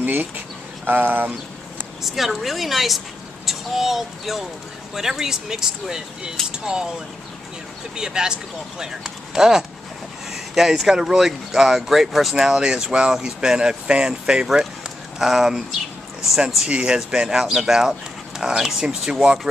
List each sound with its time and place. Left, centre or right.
0.0 s speech: right
2.0 s a woman's voice: centre
7.9 s speech: centre